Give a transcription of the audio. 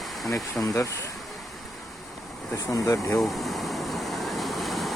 অনেক সুন্দর, এত সুন্দর ঢেউ।